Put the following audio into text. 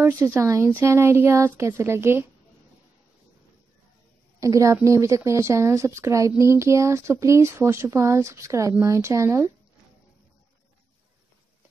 Designs and ideas कैसे लगे। अगर आपने अभी तक मेरा चैनल सब्सक्राइब नहीं किया तो please first of all subscribe my channel.